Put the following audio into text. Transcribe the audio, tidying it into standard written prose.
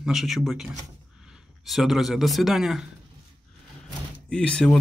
Наши чубуки. Все, друзья, до свидания. И всего.